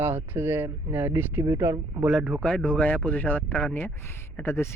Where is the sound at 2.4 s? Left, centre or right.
Centre.